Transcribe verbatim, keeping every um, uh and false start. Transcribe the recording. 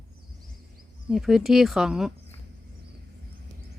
มีพื้นที่ของ